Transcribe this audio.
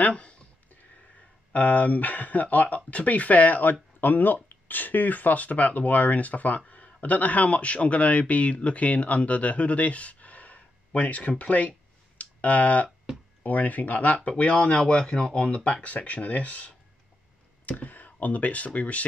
Now, to be fair, I'm not too fussed about the wiring and stuff like that. I don't know how much I'm going to be looking under the hood of this when it's complete or anything like that. But we are now working on the back section of this, on the bits that we received.